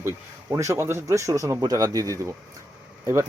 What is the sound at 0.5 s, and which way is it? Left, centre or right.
Speech, right.